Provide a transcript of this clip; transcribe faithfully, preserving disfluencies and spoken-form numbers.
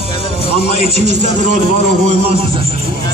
Amma içimizdə bir od var, o qoymaz bizə.